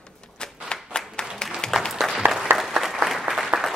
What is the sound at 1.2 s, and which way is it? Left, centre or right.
Applause, left.